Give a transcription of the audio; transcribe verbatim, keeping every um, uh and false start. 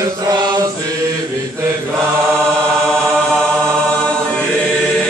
Tranzivite gradi.